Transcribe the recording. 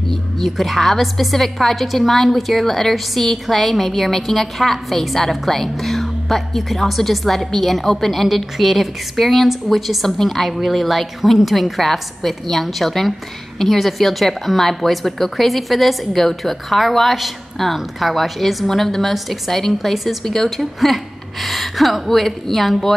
You could have a specific project in mind with your letter C clay. Maybe you're making a cat face out of clay. But you could also just let it be an open-ended creative experience, which is something I really like when doing crafts with young children. And here's a field trip. My boys would go crazy for this. Go to a car wash. The car wash is one of the most exciting places we go to with young boys.